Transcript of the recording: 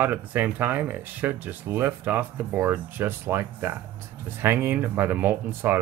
At the same time, it should just lift off the board just like that. Just hanging by the molten solder.